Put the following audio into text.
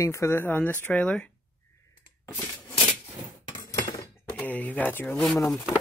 For on this trailer. And you've got your aluminum